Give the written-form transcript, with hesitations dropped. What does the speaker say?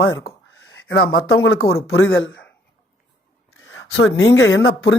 இருக்கும். ஏன்னா மற்றவங்களுக்கு ஒரு புரிதல். ஸோ நீங்கள் என்ன புரிஞ்சு.